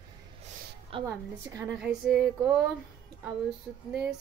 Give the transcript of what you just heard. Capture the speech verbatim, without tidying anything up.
अब हामीले चाहिँ खाना खाइसकेको, अब सुत्ने।